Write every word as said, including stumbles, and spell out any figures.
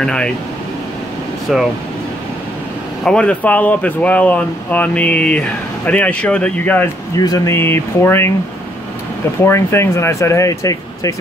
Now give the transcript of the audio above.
Fahrenheit. So I wanted to follow up as well on, on the, I think I showed that you guys using the pouring, the pouring things, and I said, hey, take, take some